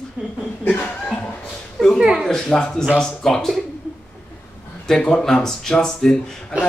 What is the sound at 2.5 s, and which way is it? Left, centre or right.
Speech, centre.